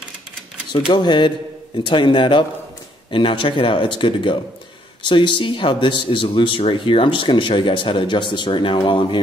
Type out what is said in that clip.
So go ahead and tighten that up, and now check it out, it's good to go. So you see how this is looser right here? I'm just going to show you guys how to adjust this right now while I'm here.